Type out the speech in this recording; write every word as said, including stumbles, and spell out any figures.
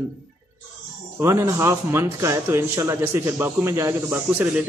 One and half month का है। तो इंशाल्लाह जैसे फिर बाकू में जाएगा तो बाकू से रिलेटेड।